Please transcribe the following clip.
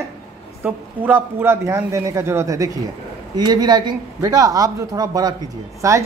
तो पूरा पूरा ध्यान देने का जरूरत है। देखिए ये भी राइटिंग बेटा आप जो थोड़ा बड़ा कीजिए, साइज।